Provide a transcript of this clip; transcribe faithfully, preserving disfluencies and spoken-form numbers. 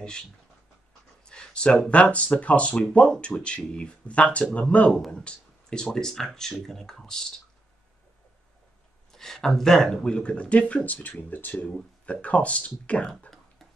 So that's the cost we want to achieve. That at the moment is what it's actually going to cost. And then we look at the difference between the two, the cost gap.